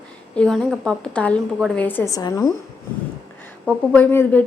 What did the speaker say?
ఇదిగోండి ఇంకా పప్పు తాలింపు కూడా వేసేసాను. పప్పు పొయ్యి మీద పెట్టి.